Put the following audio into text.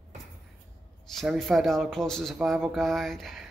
$75 Closer Survival Guide.